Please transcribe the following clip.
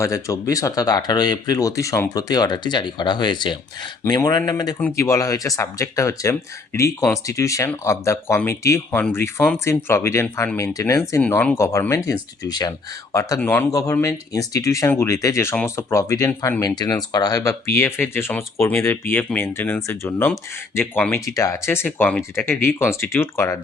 2024, অর্থাৎ 18 এপ্রিল অতি সম্প্রতি অর্ডারটি জারি করা হয়েছে। মেমোরান্ডামে দেখুন কি বলা হয়েছে। সাবজেক্টটা হচ্ছে Reconstitution of the Committee on Reforms in Provident Fund Maintenance in Non Government Institution। অর্থাৎ নন গভর্নমেন্ট ইনস্টিটিউশনগুলিতে যে সমস্ত provident fund maintenance করা হয় বা পিএফ এর যে সমস্ত কর্মীদের পিএফ মেনটেন্যান্সের জন্য যে কমিটিটা আছে, সেই কমিটিটাকে রিকনস্টিটিউট করার।